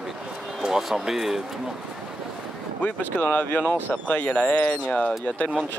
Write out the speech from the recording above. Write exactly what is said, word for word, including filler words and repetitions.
Pour rassembler tout le monde. Oui, parce que dans la violence, après, il y a la haine, il y a, il y a tellement de choses.